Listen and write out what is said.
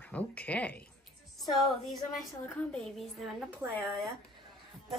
Okay. So these are my silicone babies. They're in the play area. The